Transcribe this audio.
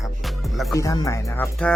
แล้วก็ท่านไหนนะครับถ้า